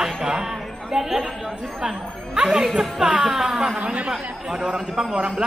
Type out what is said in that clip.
Eka. Dari Jepang. Ah, dari Jepang. Dari Jepang, Pak, namanya, Pak. Ada orang Jepang, mau orang Belanda.